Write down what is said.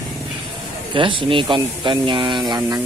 Guys, ini kontennya lanang.